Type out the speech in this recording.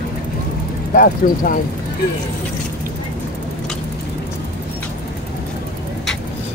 Bathroom time.